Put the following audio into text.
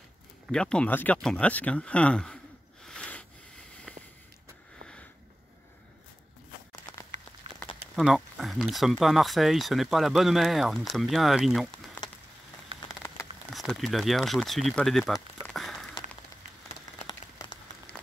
Garde ton masque, garde ton masque. Hein. Non, non, nous ne sommes pas à Marseille, ce n'est pas la bonne mer, nous sommes bien à Avignon. La statue de la Vierge au-dessus du Palais des Papes.